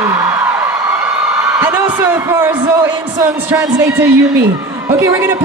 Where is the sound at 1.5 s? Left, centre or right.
Centre.